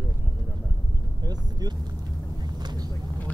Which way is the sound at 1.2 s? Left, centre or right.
Right.